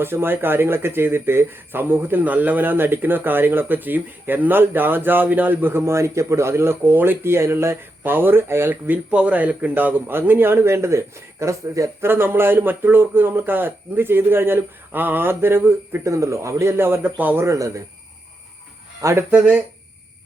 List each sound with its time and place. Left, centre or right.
0.0 s speech: right
5.8 s speech: right
8.0 s speech: right
8.9 s speech: centre; by 11.9 s right
11.9 s speech: right
16.0 s speech: right
17.4 s speech: right
19.3 s speech: centre